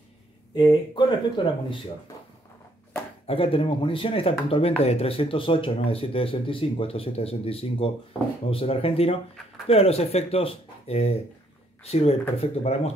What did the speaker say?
Con respecto a la munición, acá tenemos munición, esta puntualmente de 308, no de 7.65, esto es 7.65 Mauser argentino, pero a los efectos sirve perfecto para mostrar.